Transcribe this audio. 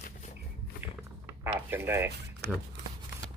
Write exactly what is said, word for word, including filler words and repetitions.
พลาดจนได้ ครับ